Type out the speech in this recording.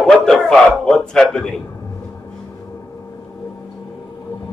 What the fuck? What's happening?